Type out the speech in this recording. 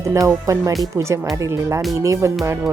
ಅದನ್ನು ಓಪನ್ ಮಾಡಿ ಪೂಜೆ ಮಾಡಿರಲಿಲ್ಲ, ನೀನೇ ಬಂದು ಮಾಡು.